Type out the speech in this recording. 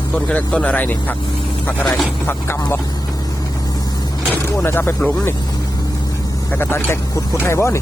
ต้นเขาเรียกต้นอะไรนี่ผักอะไรผักกำบ่ โอ้น่าจะเอาไปปลูกนี่ แต่กระตันแกขุดให้บ่นี่